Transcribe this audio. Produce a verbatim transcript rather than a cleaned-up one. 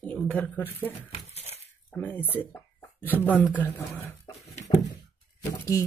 ये उधर करके मैं इसे बंद कर दूंगा। की।